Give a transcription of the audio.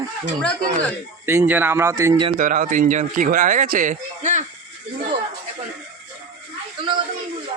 তোমরাও তিনজন? তিনজন, আমরাও তিনজন, তোরাও তিনজন। কি ঘোরা হয়ে গেছে? না, ঘুরবো এখন। তোমরা কতক্ষণ ঘুরবা?